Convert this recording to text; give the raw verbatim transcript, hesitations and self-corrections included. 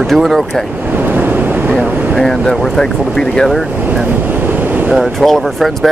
We're doing okay, you know, and uh, we're thankful to be together, and uh, to all of our friends back.